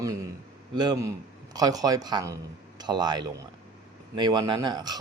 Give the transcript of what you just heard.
มันเริ่มค่อยๆพังทลายลงอะ ในวันนั้นอะ